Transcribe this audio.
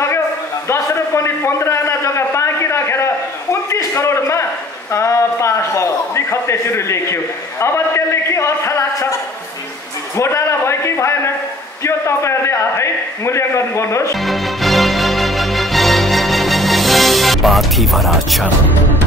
10 रोपनी 15 आना जग्गा बाँकी राखेर 29 करोडमा पास भयो, लिखत त्यसरी लेखियो। अब त्यसले के अर्थ लाग्छ? घोटाला भयो कि भएन, त्यो तपाईँहरूले आफै मूल्याङ्कन गर्नुहोस्। Pathibhara channel.